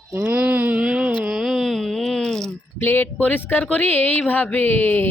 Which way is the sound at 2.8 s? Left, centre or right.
Left.